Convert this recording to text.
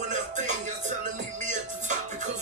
That thing, y'all tell them meet me at the top because.